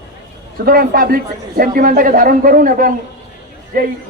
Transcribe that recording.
সুতরাং পাবলিক সেন্টিমেন্টটাকে ধারণ করুন এবং যেই।